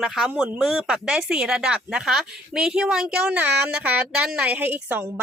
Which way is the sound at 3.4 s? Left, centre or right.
Right.